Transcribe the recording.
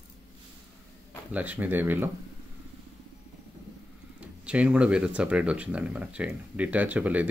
లక్ష్మీదేవిలో chain కూడా వేరే separate వచ్చిందండి మనకు. చైన్ డిటాచబుల్ ఇది.